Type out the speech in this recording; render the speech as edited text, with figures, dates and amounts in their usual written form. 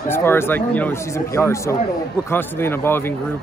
As far as like, you know, season PR. So we're constantly an evolving group.